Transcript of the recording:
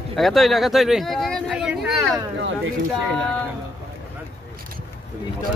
Acá estoy, Luis. Ahí está.